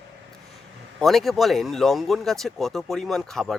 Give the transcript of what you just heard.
অনেকে বলেন লঙ্ঘন গাছে কত পরিমাণ খাবার।